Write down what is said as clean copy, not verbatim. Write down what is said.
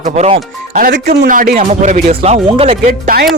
போறோம். அண்ட் அதுக்கு முன்னாடி நம்ம போற வீடியோஸ்லாம் உங்களுக்கு டைம்.